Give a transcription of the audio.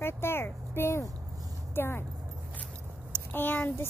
Right there. Boom. Done. And this